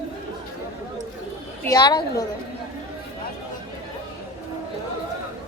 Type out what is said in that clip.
পেয়ারাগুলো দেখ।